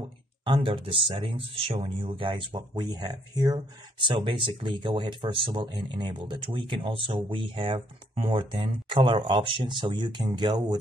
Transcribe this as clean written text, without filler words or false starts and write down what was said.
Under the settings, showing you guys what we have here. So basically go ahead first of all and enable the tweak, and also we have more than color options, so you can go with